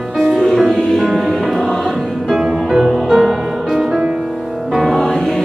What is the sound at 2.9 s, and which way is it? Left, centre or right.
Music, centre.